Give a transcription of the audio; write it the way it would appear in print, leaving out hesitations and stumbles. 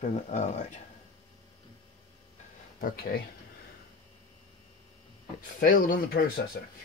Alright. Okay. It failed on the processor.